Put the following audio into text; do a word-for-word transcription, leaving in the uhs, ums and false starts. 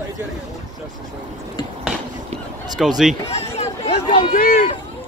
Let's go, Z. Let's go, Z!